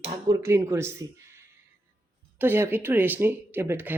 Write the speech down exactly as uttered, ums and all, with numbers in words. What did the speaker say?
ভাগ্যর clean করেছি। তো যাই হোক, একটু রেস্ট নিই, ট্যাবলেট খাই।